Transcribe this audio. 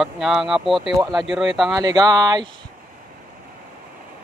Nya ngapo tewak la jero tangan le, guys.